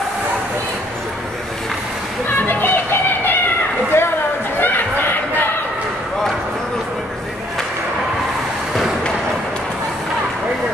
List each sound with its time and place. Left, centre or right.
2.2 s music: left
3.9 s a sound: left
4.6 s music: left